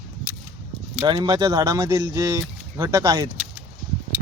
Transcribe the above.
डाळिंबाच्या झाडामधील जे घटक आहेत.